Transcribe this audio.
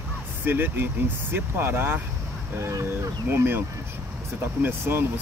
Em separar momentos. Você está começando,